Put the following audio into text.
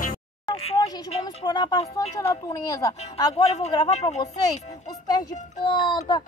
Olha só, gente, vamos explorar bastante a natureza. Agora eu vou gravar pra vocês os pés de planta.